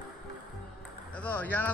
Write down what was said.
Εδώ, για να